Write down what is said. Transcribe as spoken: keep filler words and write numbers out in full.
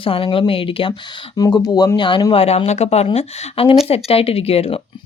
സാധനങ്ങൾ മേടിക്കാം, നമുക്ക് പോവാം, ഞാനും വരാം എന്നൊക്കെ പറഞ്ഞ് അങ്ങനെ സെറ്റായിട്ടിരിക്കുമായിരുന്നു.